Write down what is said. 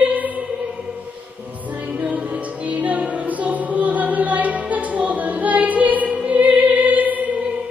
Yes, I know that in a room so full of light that all the light is missing.